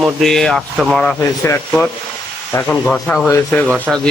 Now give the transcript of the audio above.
মোটামুটি আস্তর মারা হয়েছে এক কোট, এখন ঘষা হয়েছে, ঘষা দিয়ে।